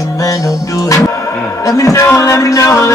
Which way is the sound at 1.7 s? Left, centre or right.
Left.